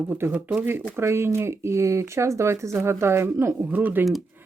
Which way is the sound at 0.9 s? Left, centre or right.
Right.